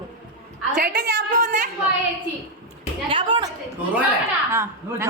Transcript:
ചേട്ടൻ, ഞാൻ പോന്നേ, ഞാൻ പോണ്. ആ.